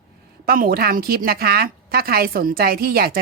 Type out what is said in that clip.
ป้าหมูทำคลิปนะคะ ถ้าใครสนใจที่อยากจะ